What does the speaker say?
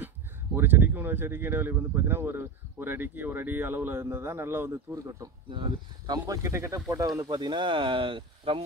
ஒரு செடிக்கும் இன்னொரு செடிக்கும் இடைவெளி வந்து பார்த்திங்கன்னா ஒரு அடிக்கு ஒரு அடி அளவில் இருந்தால் தான் நல்லா வந்து தூர் கட்டும். அது ரொம்ப கிட்ட கிட்ட போட்டால் வந்து பார்த்திங்கன்னா ரொம்ப.